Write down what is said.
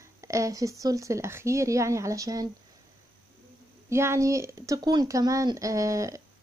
في الثلث الأخير، يعني علشان يعني تكون كمان.